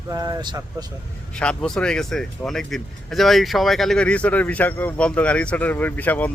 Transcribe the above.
প্রায় 7 বছর। 7 বছর হয়ে গেছে, অনেক দিন। আচ্ছা ভাই, সবাই খালি রিসোর্টের ভিসা বন্ধ, রিসোর্টের ভিসা বন্ধ।